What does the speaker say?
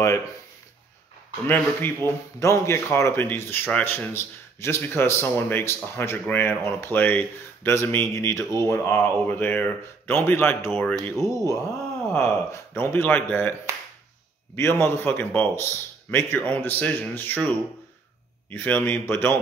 But remember, people, don't get caught up in these distractions. Just because someone makes 100 grand on a play doesn't mean you need to ooh and ah over there. Don't be like Dory. Ooh, ah. Don't be like that. Be a motherfucking boss. Make your own decisions, true. You feel me? But don't